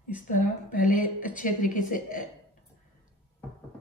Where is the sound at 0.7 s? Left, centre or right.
Left.